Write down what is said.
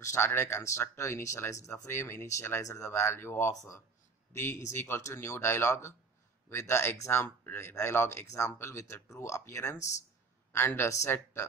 Started a constructor, initialized the frame, initialized the value of d is equal to new dialog with the dialog example with the true appearance, and set.